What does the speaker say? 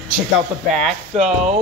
Check out the back though.